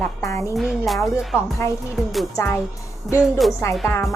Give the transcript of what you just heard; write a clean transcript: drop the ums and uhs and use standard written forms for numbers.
ลับตานิ่งๆ แล้วเลือกกล่องไพ่ที่ดึงดูดใจ ดึงดูดสายตา